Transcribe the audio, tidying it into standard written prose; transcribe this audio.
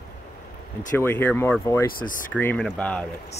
Until we hear more voices screaming about it.